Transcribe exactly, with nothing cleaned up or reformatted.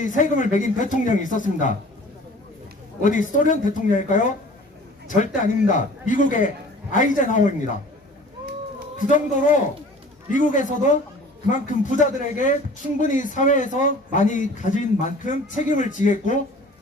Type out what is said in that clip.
세금을 매긴 대통령이 있었습니다. 어디 소련 대통령일까요? 절대 아닙니다. 미국의 아이젠하워입니다. 그 정도로 미국에서도 그만큼 부자들에게 충분히 사회에서 많이 가진 만큼 책임을 지겠고.